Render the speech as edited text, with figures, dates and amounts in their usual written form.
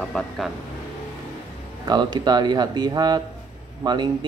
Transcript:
Dapatkan. Kalau kita lihat-lihat, paling